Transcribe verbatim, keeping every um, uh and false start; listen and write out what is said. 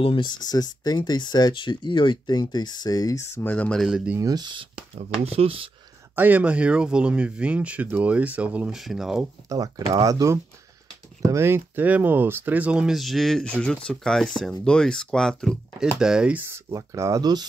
Volumes setenta e sete e oitenta e seis, mais amareladinhos, avulsos. I Am a Hero, volume vinte e dois, é o volume final, tá lacrado. Também temos três volumes de Jujutsu Kaisen, dois, quatro e dez, lacrados.